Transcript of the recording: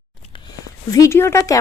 ভিডিওটা।